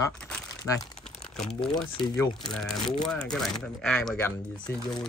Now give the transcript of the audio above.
Đó, đây cụm búa Sisu là búa các bạn ai mà gành gì Sisu.